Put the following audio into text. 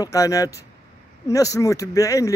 القناة، الناس المتبعين.